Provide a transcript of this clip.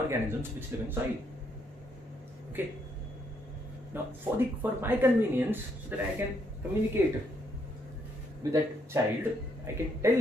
Organisms which live in soil. Okay. Now for my convenience, so that I can communicate with that child, I can tell